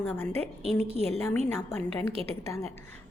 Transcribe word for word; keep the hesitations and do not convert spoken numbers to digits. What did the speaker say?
அவங்க வந்து இன்றைக்கி எல்லாமே நான் பண்ணுறேன்னு கேட்டுக்கிட்டாங்க.